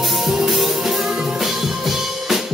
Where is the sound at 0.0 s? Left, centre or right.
Centre.